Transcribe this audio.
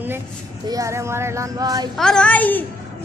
तो यार हमारा ऐलान भाई और भाई।